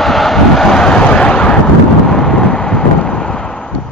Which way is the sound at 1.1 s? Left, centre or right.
Left.